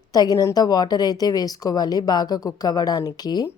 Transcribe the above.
తగినంత వాటర్ అయితే వేసుకోవాలి బాగా కుక్ అవ్వడానికి.